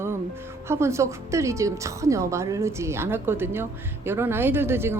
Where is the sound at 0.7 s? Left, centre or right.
Centre.